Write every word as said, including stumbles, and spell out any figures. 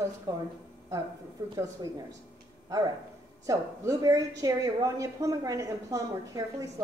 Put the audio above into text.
Corn, uh, fructose sweeteners. All right, so blueberry, cherry, aronia, pomegranate, and plum were carefully selected.